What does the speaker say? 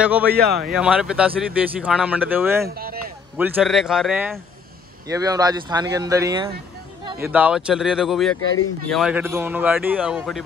देखो भैया ये हमारे पिताश्री देसी खाना मंडते हुए गुलछर्रे खा रहे हैं। ये भी हम राजस्थान के अंदर ही हैं। ये दावत चल रही है। देखो भैया कैडी, ये हमारी खड़ी दोनों गाड़ी और वो खड़ी।